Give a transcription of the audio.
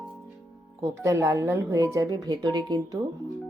কোপ্তা লাল লাল হয়ে যাবে, ভেতরে কিন্তু।